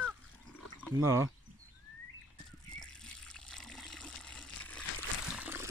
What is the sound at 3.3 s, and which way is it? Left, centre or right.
Water, centre.